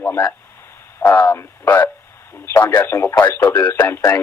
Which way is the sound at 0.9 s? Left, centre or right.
Left.